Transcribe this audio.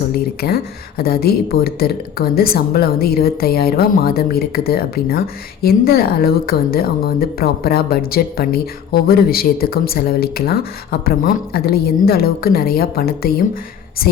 சொல்லியிருக்கேன். அதாவது இப்போ ஒருத்தருக்கு வந்து சம்பளம் வந்து 25,000 ரூபா மாதம் இருக்குது அப்படின்னா எந்த அளவுக்கு வந்து அவங்க வந்து ப்ராப்பராக பட்ஜெட் பண்ணி ஒவ்வொரு விஷயத்துக்கும் செலவழிக்கலாம், அப்புறமா அதில் எந்த அளவுக்கு நிறையா பணத்தையும்.